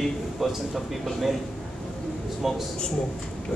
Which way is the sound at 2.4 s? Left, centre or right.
Centre.